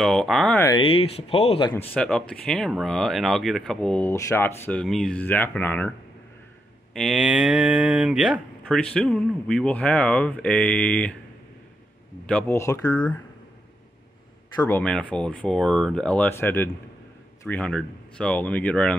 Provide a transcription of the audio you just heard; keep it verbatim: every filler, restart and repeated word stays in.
So I suppose I can set up the camera and I'll get a couple shots of me zapping on her. And yeah, pretty soon we will have a double hooker turbo manifold for the L S headed three hundred. So let me get right on.